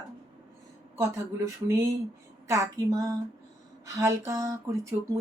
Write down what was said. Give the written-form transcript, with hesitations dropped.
কথাগুলো শুনে কাকিমা হালকা করে চোখ।